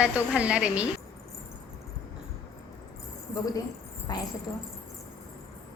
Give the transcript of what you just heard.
तो घालणार आहे मी. बघू दे पायाचा तो.